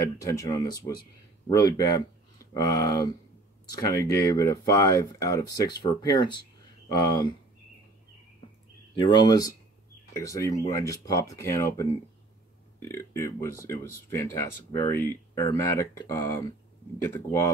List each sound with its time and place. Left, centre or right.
0.0 s speech: centre
8.9 s speech: centre